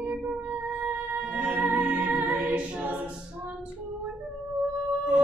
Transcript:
And be gracious unto you.